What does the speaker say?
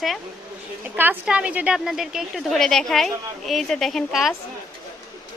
কাজটা আমি যদি আপনাদেরকে একটু ধরে দেখাই, এই যে দেখেন কাজ।